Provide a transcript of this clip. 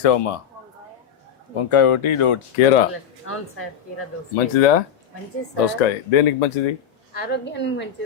అమ్మా, వంకాయ ఒకటి, ఇది ఒకటి, కీరా. అవును సార్, కీరా దోస. మంచిదా? మంచిది సార్. దోసకాయ దేనికి మంచిది? ఆరోగ్యానికి మంచిది.